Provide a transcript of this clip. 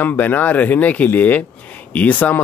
बना रहने के लिए ईसा।